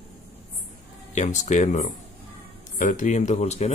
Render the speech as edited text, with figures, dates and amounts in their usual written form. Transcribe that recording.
M ஸ்கொயர்னு வரும். அது 3m the whole square.